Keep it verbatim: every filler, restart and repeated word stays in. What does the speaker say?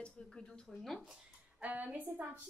Peut-être que d'autres non. Euh, mais c'est un film.